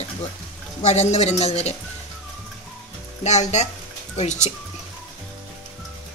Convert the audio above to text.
വഴന്ന് വരുന്നത് വരെ. ഡാൽഡ ഒഴിച്ച്.